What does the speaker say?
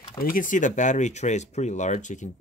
And you can see the battery tray is pretty large. You can